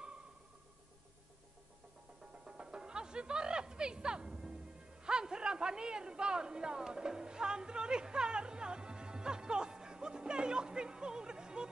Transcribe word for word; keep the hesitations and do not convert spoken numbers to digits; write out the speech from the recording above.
Han skymfar rättvisan! Han trampar ner var lag. Han drar i härnad, Bacchus, mot dig och din mor, mot.